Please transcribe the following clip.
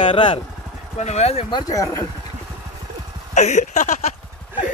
Agarrar. Cuando vayas en marcha, agarrar.